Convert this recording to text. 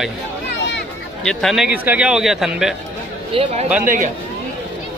ये थन है किसका? क्या हो गया थन पे? बंद है क्या?